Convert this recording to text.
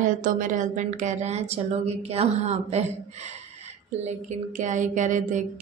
तो मेरे हस्बैंड कह रहे हैं चलोगे क्या वहाँ पे, लेकिन क्या ही करें, देख।